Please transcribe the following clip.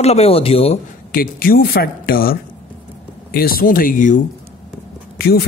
મતલબ એવો થયો કે ક્યુ ફેક્ટર એ શું થઈ ગયું? ક્યુ.